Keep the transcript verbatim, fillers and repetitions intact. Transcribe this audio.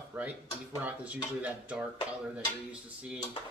Right? Beef broth is usually that dark color that you're used to seeing.